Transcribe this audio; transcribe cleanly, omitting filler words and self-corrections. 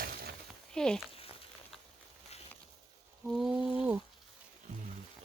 เฮ้ โอ้